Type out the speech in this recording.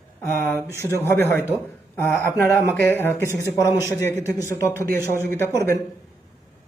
সুযোগ হবে হয়তো। আপনারা আমাকে কিছু কিছু পরামর্শ দিয়ে, কিছু কিছু তথ্য দিয়ে সহযোগিতা করবেন।